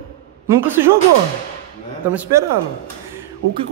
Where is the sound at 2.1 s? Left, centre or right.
Centre.